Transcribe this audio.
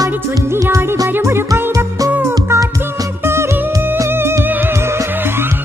ചൊല്ലിയാടി വരുമൊരു കൈതപ്പൂ കാറ്റിൻ തേരിൽ.